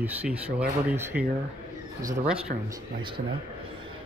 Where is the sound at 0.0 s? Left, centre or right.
Centre.